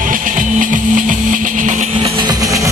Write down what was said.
(no speech)